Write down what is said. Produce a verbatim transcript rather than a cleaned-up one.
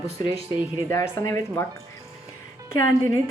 Bu süreçle ilgili dersen evet bak kendini.